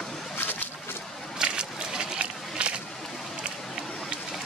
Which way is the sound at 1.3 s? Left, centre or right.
Right.